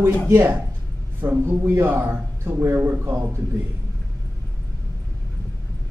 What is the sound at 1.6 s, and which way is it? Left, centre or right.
Speech, right.